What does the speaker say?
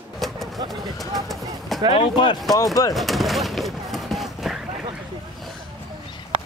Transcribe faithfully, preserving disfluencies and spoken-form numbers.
पाँव ऊपर, पाँव ऊपर।